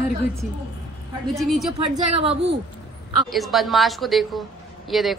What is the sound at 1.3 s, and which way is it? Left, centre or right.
Speech, centre.